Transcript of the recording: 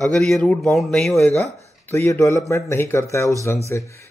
अगर ये root bound नहीं होएगा तो ये डेवलपमेंट नहीं करता है उस ढंग से।